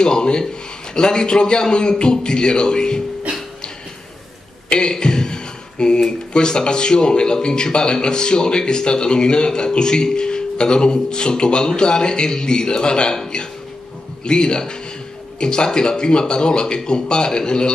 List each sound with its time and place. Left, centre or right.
0.0 s speech: left
4.6 s a sound: left
6.3 s speech: left
14.2 s speech: left